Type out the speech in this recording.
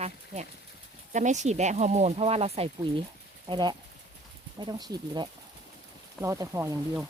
เนี่ย จะไม่ฉีดและฮอร์โมนเพราะว่าเราใส่ปุ๋ยไปแล้ว ไม่ต้องฉีดอีกแล้ว รอแต่ห่ออย่างเดียว